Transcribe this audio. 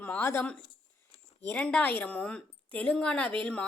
மாதம் 2000-உம், தெலுங்கானாவில்.